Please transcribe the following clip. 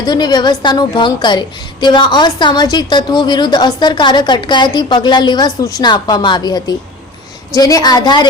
કાયદોની વ્યવસ્થાનો ભંગ કરે તેવા અસામાજિક તત્વો વિરુદ્ધ અસરકારક અટકાયતી પગલાં લેવા સૂચના આપવામાં આવી હતી, જેને આધારે.